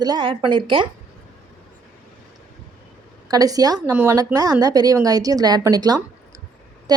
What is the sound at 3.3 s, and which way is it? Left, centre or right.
A woman's voice, centre.